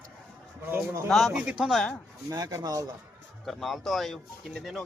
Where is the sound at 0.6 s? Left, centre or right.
Right.